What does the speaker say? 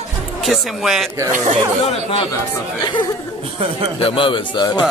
Kiss him wet. Get everyone a Hobbit. Yeah, moments though.